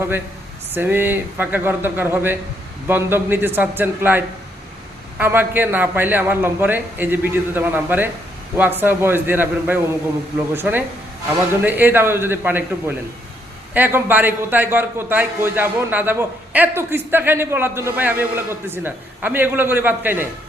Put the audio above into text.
হবে, সেমি পাকা ঘর দরকার হবে, বন্ধক নিতে চাচ্ছেন ক্লায়েন্ট, আমাকে না পাইলে আমার নম্বরে, এই যে ভিডিওতে দেওয়া নাম্বারে হোয়াটসঅ্যাপ ভয়েস দিয়ে রাখবেন, ভাই অমুক অমুক লোকেশনে আমার জন্য এই দামে যদি পান একটু বলেন। এখন বাড়ি কোথায়, ঘর কোথায়, কই যাবো না যাবো, এত কিস্তা খাইনি বলার জন্য ভাই আমি এগুলো করতেছি না, আমি এগুলো করে ভাত খাই নাই।